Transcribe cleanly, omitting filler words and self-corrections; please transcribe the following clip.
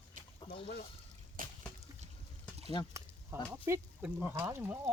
ลงมาละ ยัง หาปิดเป็นหายังมา